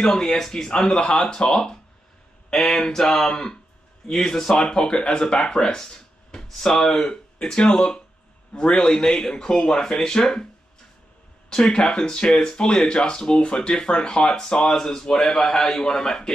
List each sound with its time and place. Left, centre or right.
0.0 s speech: centre
3.3 s speech: centre
11.5 s speech: centre